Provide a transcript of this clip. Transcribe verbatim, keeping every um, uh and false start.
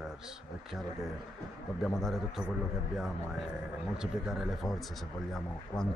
È chiaro che dobbiamo dare tutto quello che abbiamo e moltiplicare le forze se vogliamo quanto.